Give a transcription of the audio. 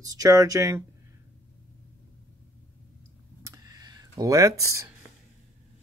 It's charging. Let's